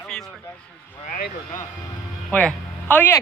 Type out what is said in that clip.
Right or not? Where? Oh yeah.